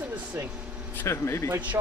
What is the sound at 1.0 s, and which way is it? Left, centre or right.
Speech, left.